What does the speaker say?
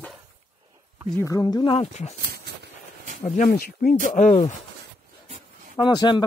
Qui di fronte un altro. Guardiamoci qui. Oh. Sono sempre.